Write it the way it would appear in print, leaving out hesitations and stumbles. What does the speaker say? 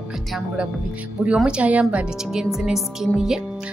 Atambula bubi. Buli omu kyayambadde kigenze ne skin ye.